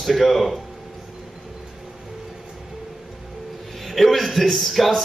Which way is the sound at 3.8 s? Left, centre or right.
Centre.